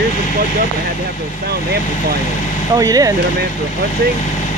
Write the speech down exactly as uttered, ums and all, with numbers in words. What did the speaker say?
Ears were plugged up. I had to have those sound amplifiers. Oh, you did? That are meant for hunting.